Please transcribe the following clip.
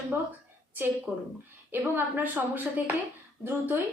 Box check করুন এবং আপনার সমস্যা থেকে দ্রুতই।